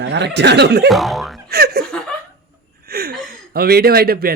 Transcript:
Correct ആണോ? അപ്പോൾ video wind up ചെയ്യാം.